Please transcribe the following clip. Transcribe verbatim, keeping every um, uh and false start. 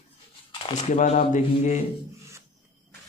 इसके बाद आप देखेंगे।